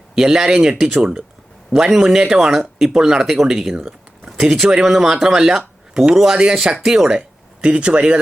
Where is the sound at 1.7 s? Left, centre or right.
Centre.